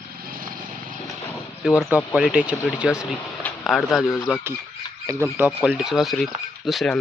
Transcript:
Pure top quality ब्रीडची वासरी, 8-10 दिवस बाकी, एकदम टॉप क्वालिटीची वासरी दुसऱ्या.